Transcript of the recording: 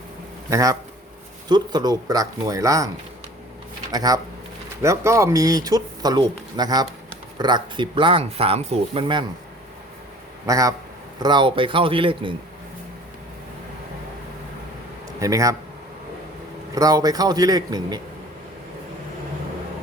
นะครับ ชุดสรุปหลักหน่วยล่าง นะครับ แล้วก็มีชุดสรุปนะครับหลักสิบล่าง3สูตรแม่นๆนะครับ เราไปเข้าที่เลข1เห็นไหมครับ เราไปเข้าที่เลข1นี้